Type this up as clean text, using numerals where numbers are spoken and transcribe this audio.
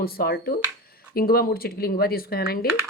Salt, ఇంగువ 3 చిటికలు ఇంగువ తీసుకున్నానండి.